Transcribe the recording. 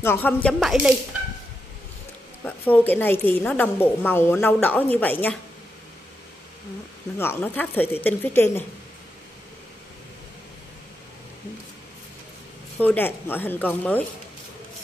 Ngọn 0.7 ly. Phôi cái này thì nó đồng bộ màu nâu đỏ như vậy nha. Ngọn nó tháp sợi thủy tinh phía trên này. Phôi đẹp, ngoại hình còn mới.